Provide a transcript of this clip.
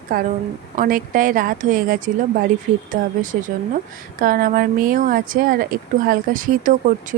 কারণ অনেকটাই রাত হয়ে গেছিলো, বাড়ি ফিরতে হবে সেজন্য। কারণ আমার মেয়েও আছে আর একটু হালকা শীতও করছিল।